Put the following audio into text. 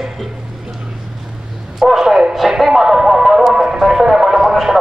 Ώστε ζητήματα που αφορούν την περιφέρεια Πελοποννήσου και τα